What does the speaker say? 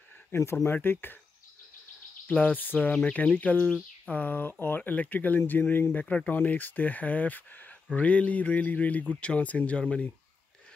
Informatic plus mechanical or electrical engineering, mechatronics, they have really, really, really good chance in Germany.